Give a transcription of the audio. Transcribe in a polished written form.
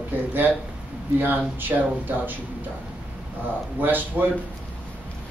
Okay, that beyond shadow of doubt should be done. Westwood,